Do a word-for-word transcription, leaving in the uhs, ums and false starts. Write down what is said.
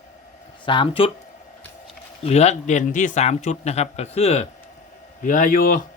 สามชุด เหลือเด่นที่สามชุดนะครับ ก็คือ เหลืออยู่